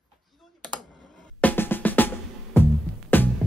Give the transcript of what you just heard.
(no speech)